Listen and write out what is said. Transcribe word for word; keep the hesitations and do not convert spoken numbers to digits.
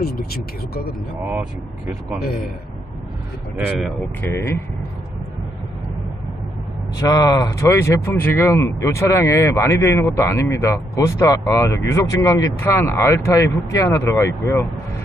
정도 지금 계속 가거든요. 아, 지금 계속 가네. 네. 네, 네, 오케이. 자, 저희 제품 지금 요 차량에 많이 되어 있는 것도 아닙니다. 고스트, 아, 저기 유속 증강기 탄 R타입 흡기 하나 들어가 있고요.